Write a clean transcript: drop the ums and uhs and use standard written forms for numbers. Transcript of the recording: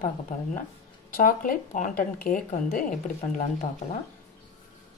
பார்க்க போகிறோம்னா chocolate பாண்டன் cake வந்து எப்படி பண்ணலான்னு பார்க்கலாம்.